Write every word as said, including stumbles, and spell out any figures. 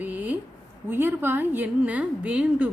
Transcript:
உயர்வாய் என்ன வேண்டும்.